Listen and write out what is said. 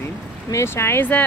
مش عايزه.